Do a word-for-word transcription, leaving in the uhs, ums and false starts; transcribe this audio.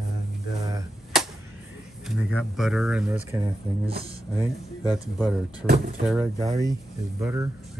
And, uh, and they got butter and those kind of things. I think that's butter. Teragari is butter.